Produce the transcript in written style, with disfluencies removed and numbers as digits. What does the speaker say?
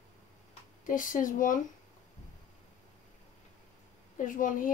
This is one. There's one here.